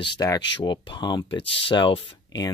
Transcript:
Is the actual pump itself and